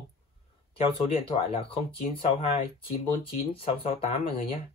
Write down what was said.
theo số điện thoại là 0962 949 668 mọi người nhé.